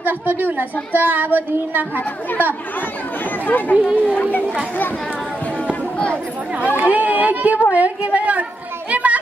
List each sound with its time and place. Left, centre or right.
0.0 s speech: right
2.0 s a woman's voice: left
3.7 s speech: right
4.0 s speech: left
5.7 s a sound: left
6.8 s a child's voice: right